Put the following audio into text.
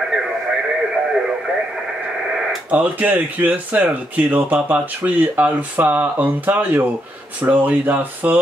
My name is Angelo, okay? Okay, QSL, Kilo Papa 3 Alpha Ontario, Florida 4.